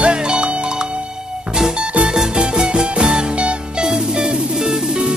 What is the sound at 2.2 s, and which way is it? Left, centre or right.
Music, right.